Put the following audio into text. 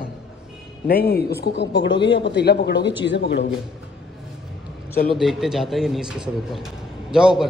नहीं उसको कब पकड़ोगे या पतीला पकड़ोगे, चीज़ें पकड़ोगे? चलो देखते जाता है या नहीं इसके सब ऊपर। जाओ ऊपर।